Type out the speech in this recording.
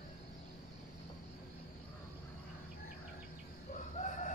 (no speech)